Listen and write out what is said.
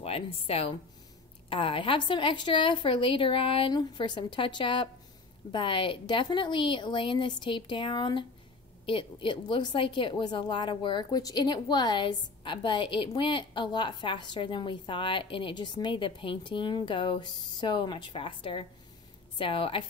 One. So I have some extra for later on for some touch up, but definitely laying this tape down, it looks like it was a lot of work, which, and it was, but it went a lot faster than we thought, and it just made the painting go so much faster. So I